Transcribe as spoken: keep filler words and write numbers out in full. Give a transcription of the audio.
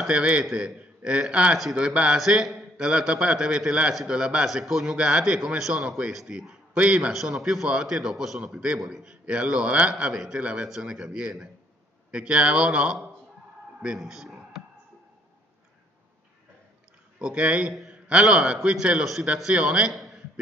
Avete eh, acido e base, dall'altra parte avete l'acido e la base coniugati, e come sono questi? Prima sono più forti e dopo sono più deboli, e allora avete la reazione che avviene. È chiaro o no? Benissimo. Ok? Allora, qui c'è l'ossidazione.